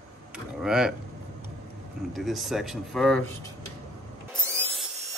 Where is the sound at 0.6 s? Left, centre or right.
Centre.